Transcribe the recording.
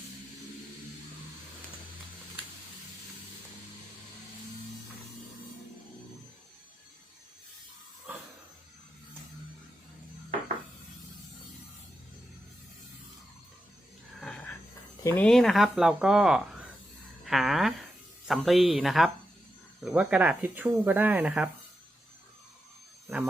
ทีนี้นะครับเราก็ หา สำลีนะครับ หรือว่ากระดาษทิชชู่ก็ได้นะครับ นำ